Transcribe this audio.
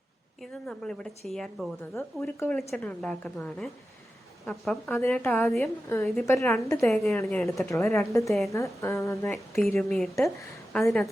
ഇന്ന് നമ്മളിവിടെ ചെയ്യാൻ പോകുന്നത് ഉരുക്ക് വെളിച്ചെണ്ണ ഉണ്ടാക്കുന്നതാണ്. അപ്പം അതിനായിട്ട് ആദ്യം ഇതിപ്പം 2 തേങ്ങയാണ് ഞാൻ എടുത്തിട്ടുള്ളത്. 2 തേങ്ങ നന്നായി തിരുമ്മിയിട്ട് അതിനകത്ത്.